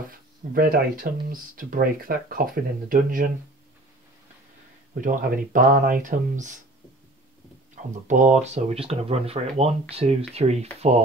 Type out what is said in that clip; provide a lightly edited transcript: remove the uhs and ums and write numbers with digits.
Red items to break that coffin in the dungeon. We don't have any barn items on the board, so we're just going to run for it. 1, 2, 3, 4.